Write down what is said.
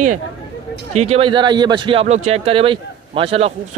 है। ठीक है भाई, ज़रा ये बछड़ी आप लोग चेक करें भाई, माशाल्लाह खूबसूरत।